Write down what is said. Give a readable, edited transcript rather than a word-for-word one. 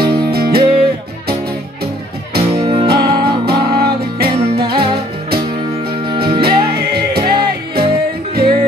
Yeah. I hardly can now. Yeah.